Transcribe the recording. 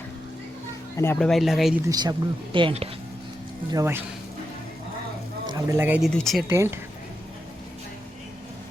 અને આપણે ભાઈ લગાવી દીધું છે આપણું ટેન્ટ. જો ભાઈ, આપણે લગાવી દીધું છે ટેન્ટ.